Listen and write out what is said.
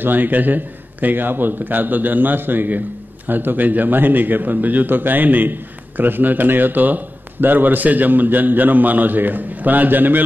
સ્વામી કહે છે કંઈક આપો, તો કાં તો જન્માષ્ટમી કે હા તો કંઈ જમાય નહીં કે, પણ બીજું તો કાંઈ નહીં. કૃષ્ણ કનૈયો તો દર વર્ષે જન્મવાનો છે, પણ આ જન્મેલો.